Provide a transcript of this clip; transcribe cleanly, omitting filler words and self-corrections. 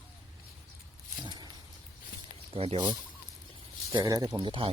ก็เดี๋ยว เจอแล้วเดี๋ยวผมจะถ่าย